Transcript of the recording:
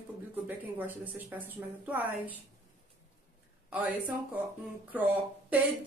Público pra quem gosta dessas peças mais atuais. Ó, esse é um cropped.